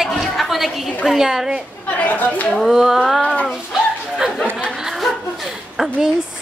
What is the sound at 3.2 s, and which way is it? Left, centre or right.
Speech, left.